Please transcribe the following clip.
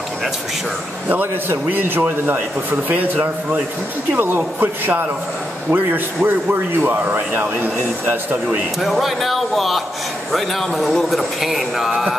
That's for sure. Now, like I said, we enjoy the night, but for the fans that aren't familiar, can you just give a little quick shot of where you are right now in SWE? Well, right now I'm in a little bit of pain.